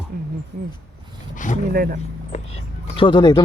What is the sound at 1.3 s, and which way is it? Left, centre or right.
Speech, left.